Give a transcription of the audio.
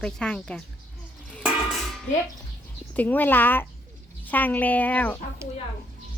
ไปชั่งกัน ถึงเวลา ชั่งแล้ว ครับครูยัง